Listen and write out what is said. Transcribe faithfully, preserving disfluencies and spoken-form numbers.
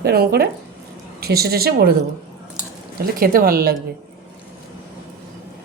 এরকম করে ঠেসে ঠেসে ভরে দেবো, তাহলে খেতে ভালো লাগবে।